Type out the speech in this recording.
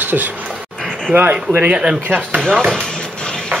Right, we're going to get them casters off.